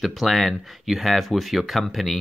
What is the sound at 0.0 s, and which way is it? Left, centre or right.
Speech, centre.